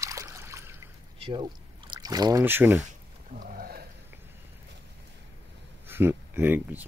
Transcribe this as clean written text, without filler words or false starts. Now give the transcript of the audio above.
Ciao. Oh, eine schöne.